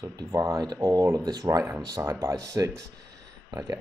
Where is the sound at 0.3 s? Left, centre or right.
Right.